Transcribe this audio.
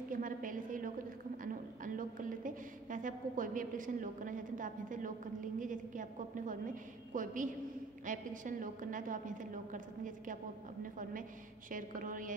कि हमारा पहले से ही लॉक है तो इसको हम अनलॉक कर लेते हैं। यहाँ से आपको कोई भी एप्लीकेशन लॉक करना चाहते हैं तो आप यहाँ से लॉक कर लेंगे। जैसे कि आपको अपने फ़ोन में कोई भी एप्लीकेशन लॉक करना है तो आप यहाँ से लॉक कर सकते हैं। जैसे कि आपको अपने फ़ोन में शेयर करो या।